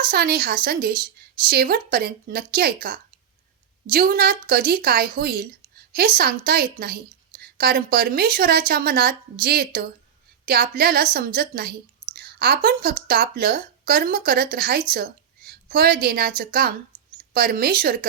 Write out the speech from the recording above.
विश्वासाने हा संदेश शेवटपर्यंत नक्की ऐका. जीवनात कधी काय होईल हे सांगता येत नाही, कारण परमेश्वराच्या मनात जे येतं ते आपल्याला समजत नाही. आपण फक्त आपलं कर्म करत राहायचं, फळ देण्याचं काम परमेश्वर.